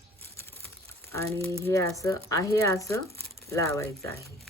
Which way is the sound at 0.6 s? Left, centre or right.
Centre.